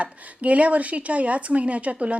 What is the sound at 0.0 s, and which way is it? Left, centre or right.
Speech, right.